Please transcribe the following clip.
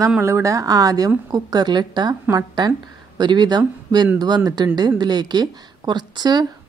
നമ്മളിവിടെ ആദ്യം കുക്കറിലിട്ട മട്ടൺ ഒരുവിധം വെന്ത് വന്നിട്ടുണ്ട്. ഇതിലേക്ക് കുറച്ച്